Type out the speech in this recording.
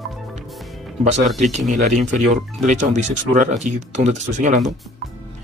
Vas a dar clic en el área inferior derecha donde dice explorar, aquí donde te estoy señalando.